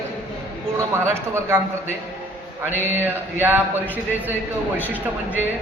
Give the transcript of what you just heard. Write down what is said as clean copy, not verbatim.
पूर्ण महाराष्ट्रभर काम करते आणि या परिषदेचं एक वैशिष्ट्य म्हणजे.